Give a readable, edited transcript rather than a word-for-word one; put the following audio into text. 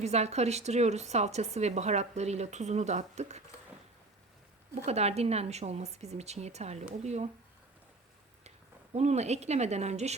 Güzel karıştırıyoruz salçası ve baharatlarıyla, tuzunu da attık. Bu kadar dinlenmiş olması bizim için yeterli oluyor. Ununu eklemeden önce